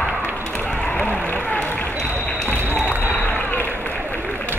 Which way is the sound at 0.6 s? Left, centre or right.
Left.